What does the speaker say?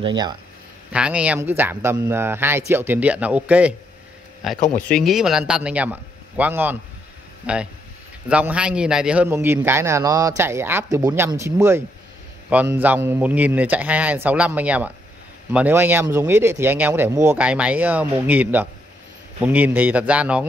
Rồi anh em ạ. Tháng anh em cứ giảm tầm 2 triệu tiền điện là ok. Đấy, không phải suy nghĩ mà lăn tăn anh em ạ. Quá ngon. Đây. Dòng 2000 này thì hơn 1000 cái là nó chạy áp từ 45 90. Còn dòng 1000 thì chạy 22 65 anh em ạ. Mà nếu anh em dùng ít ấy, thì anh em có thể mua cái máy 1000 được. 1000 thì thật ra nó.